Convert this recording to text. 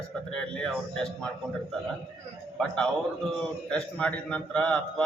ಆಸ್ಪತ್ರೆಯಲ್ಲಿ ಅವ್ರು ಟೆಸ್ಟ್ ಮಾಡ್ಕೊಂಡಿರ್ತಾರೆ. ಬಟ್ ಅವ್ರದ್ದು ಟೆಸ್ಟ್ ಮಾಡಿದ ನಂತರ ಅಥವಾ.